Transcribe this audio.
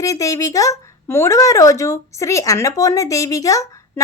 దేవిగా, మూడవ రోజు శ్రీ అన్నపూర్ణ దేవిగా,